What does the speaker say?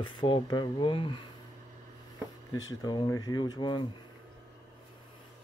Four bedroom. This is the only huge one.